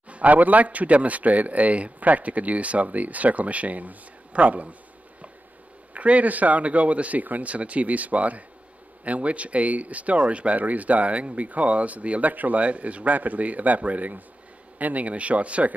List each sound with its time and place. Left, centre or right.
0.1 s speech: right
5.9 s speech: right